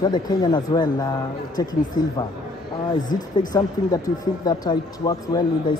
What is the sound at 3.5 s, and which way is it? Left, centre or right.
Speech, centre.